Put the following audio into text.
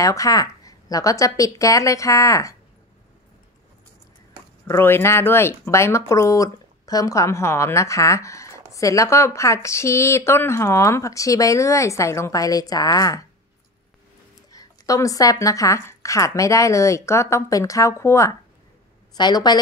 แล้วค่ะ เราก็จะปิดแก๊สเลยค่ะ โรยหน้าด้วยใบมะกรูด เพิ่มความหอมนะคะ เสร็จแล้วก็ผักชีต้นหอม ผักชีใบเลื่อยใส่ลงไปเลยจ้า ต้มแซ่บนะคะ ขาดไม่ได้เลยก็ต้องเป็นข้าวคั่ว ใส่ลงไปเลย